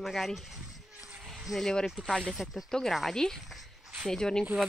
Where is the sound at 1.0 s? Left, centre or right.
Centre.